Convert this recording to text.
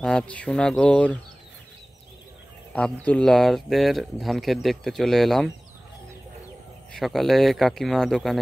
আজ সোনাগড় আবদুল্লাহদের ধান ক্ষেত দেখতে চলে এলাম। সকালে কাকিমা দোকানে।